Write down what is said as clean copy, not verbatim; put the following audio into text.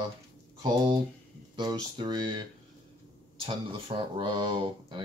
Cull those 3, 10 to the front row, and I